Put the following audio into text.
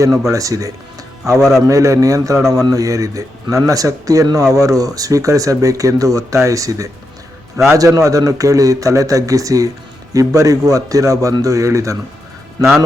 ಬಳಸಿದೆ. ಅವರ ಮೇಲೆ ನಿಯಂತ್ರಣವನ್ನು ಹೇರಿದೆ. ನನ್ನ ಶಕ್ತಿಯನ್ನು ಅವರು ಸ್ವೀಕರಿಸಬೇಕೆಂದು ಒತ್ತಾಯಿಸಿದೆ. ರಾಜನು ಅದನ್ನು ಕೇಳಿ ತಲೆ ತಗ್ಗಿಸಿ ಇಬ್ಬರಿಗೂ ಹತ್ತಿರ ಬಂದು ಹೇಳಿದನು, ನಾನು.